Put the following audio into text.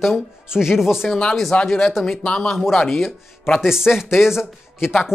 Então, sugiro você analisar diretamente na marmoraria para ter certeza que está com